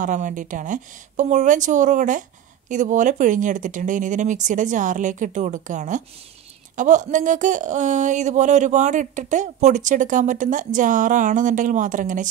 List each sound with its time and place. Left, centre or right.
0.0 s speech: right